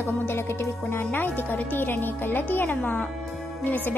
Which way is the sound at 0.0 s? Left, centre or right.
Left.